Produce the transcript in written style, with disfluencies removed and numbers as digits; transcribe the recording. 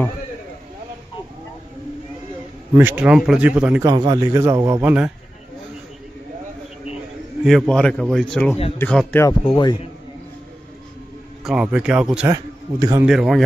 Mister रामफल जी पता नहीं कहाँ कहाँ लेके जाओगा अपन है। ये पार्क है भाई, चलो दिखाते हैं आपको भाई कहाँ पे क्या कुछ है, वो दिखाते रहोगे।